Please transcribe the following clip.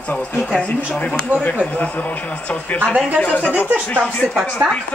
I ten, muszę kupić worek węgla. A węgiel to wtedy też tam wsypać, tak?